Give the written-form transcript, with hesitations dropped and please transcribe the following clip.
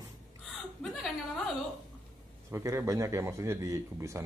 Bener kan nggak malu. Sebenarnya banyak ya, maksudnya di Kubusan.